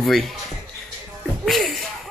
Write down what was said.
Movie.